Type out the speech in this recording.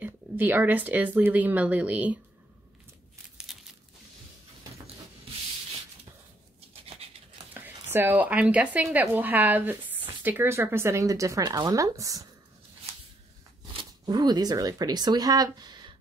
The artist is Lili Melilli. So I'm guessing that we'll have stickers representing the different elements. Ooh, these are really pretty. So we have